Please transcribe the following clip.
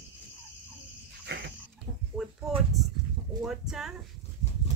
We put water.